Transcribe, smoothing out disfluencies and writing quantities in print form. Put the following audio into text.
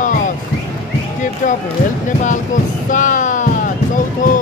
Tiptop help नेपालको 7, चौथो।